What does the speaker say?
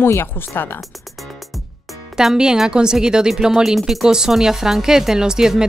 Muy ajustada. También ha conseguido diploma olímpico Sonia Franquet en los 10 metros.